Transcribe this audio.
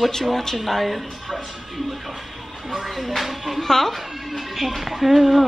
What you watching, Naya? Huh?